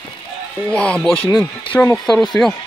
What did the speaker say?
우와, 멋있는 티라노사우루스요.